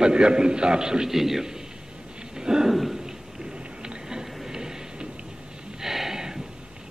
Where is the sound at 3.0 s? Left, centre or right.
Centre.